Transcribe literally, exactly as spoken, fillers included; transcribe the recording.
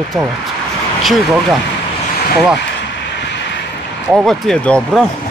Čuj Goga, ovako. Ovo ti je dobro.